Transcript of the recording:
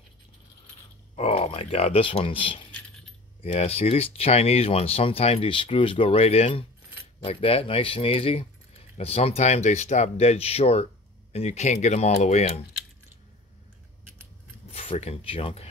Oh my God, this one's, yeah, see these Chinese ones, sometimes these screws go right in like that, nice and easy. And sometimes they stop dead short and you can't get them all the way in. Freaking junk.